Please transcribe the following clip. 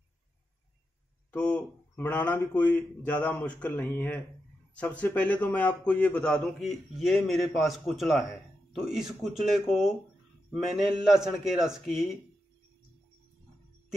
तो बनाना भी कोई ज़्यादा मुश्किल नहीं है। सबसे पहले तो मैं आपको ये बता दूं कि ये मेरे पास कुचला है, तो इस कुचले को मैंने लहसुन के रस की।